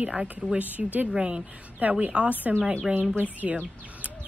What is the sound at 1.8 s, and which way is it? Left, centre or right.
Speech, right.